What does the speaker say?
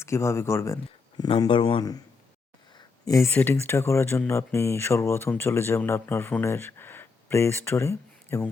কীভাবে করবেন? নাম্বার 1, এই সেটিংসটা করার জন্য আপনি সর্বপ্রথম চলে যাবেন আপনার ফোনের প্লে স্টোরে এবং